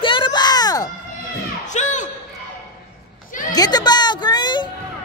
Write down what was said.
Steal the ball. Shoot. Get the ball, Green.